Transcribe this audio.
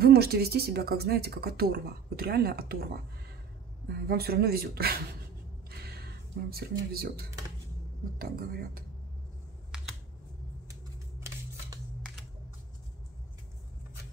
Вы можете вести себя, как, знаете, как оторва. Вот реально оторва. Вам все равно везет. Вам все равно везет. Вот так говорят.